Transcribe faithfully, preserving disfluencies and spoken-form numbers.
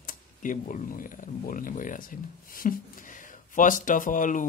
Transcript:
के बोल्नु यार, बोल्ने भइरहेको छैन। First of all.